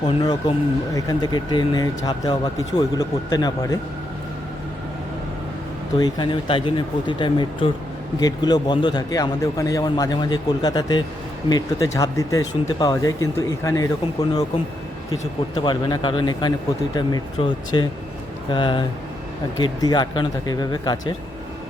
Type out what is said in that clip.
অন্যরকম এখান থেকে ট্রেনে ঝাঁপ দেওয়া বা কিছু ওইগুলো করতে না পারে। তো এখানে তাই জন্য প্রতিটা মেট্রোর গেটগুলো বন্ধ থাকে। আমাদের ওখানে যেমন মাঝে মাঝে কলকাতাতে মেট্রোতে ঝাঁপ দিতে শুনতে পাওয়া যায়, কিন্তু এখানে এরকম কোনো রকম কিছু করতে পারবে না, কারণ এখানে প্রতিটা মেট্রো হচ্ছে গেট দিয়ে আটকানো থাকে এভাবে কাচের।